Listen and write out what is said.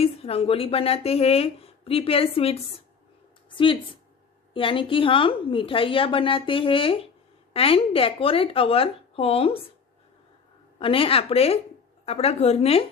रंगोली बनाते हैं। Prepare sweets, sweets यानी कि हम मिठाइयाँ बनाते हैं। And decorate our homes, અને આપણે આપણા ઘરને.